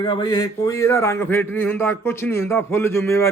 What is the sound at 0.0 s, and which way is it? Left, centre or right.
A man's voice, centre.